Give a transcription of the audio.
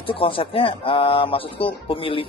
Itu konsepnya, maksudku pemilih.